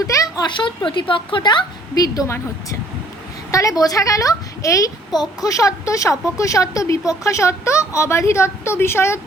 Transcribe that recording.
অসৎ প্রতিপক্ষটা বিদ্যমান হচ্ছে। তাহলে বোঝা গেল এই পক্ষ সত্য, সপক্ষ সত্য, বিপক্ষ সত্য, অবাধিদত্ত বিষয়ত্ব।